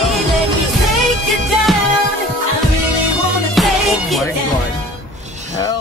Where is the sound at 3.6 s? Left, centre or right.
Centre.